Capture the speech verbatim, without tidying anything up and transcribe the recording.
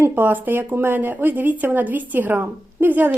Паста, як у мене, ось дивіться, вона двісті грам. Ми взяли.